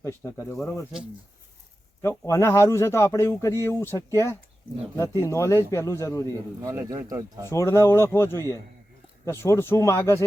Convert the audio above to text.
પ્રશ્ન કર્યો, બરોબર છે કે ઓના સારું છે તો આપણે એવું કરીએ એવું શક્ય નથી. નોલેજ પહેલું જરૂરી છે. નોલેજ હોય તો જ થાય. છોડને ઓળખવો જોઈએ કે છોડ શું માગે છે.